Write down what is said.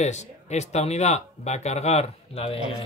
Esta unidad va a cargar la de